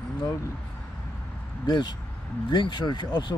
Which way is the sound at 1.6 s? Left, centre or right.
Left.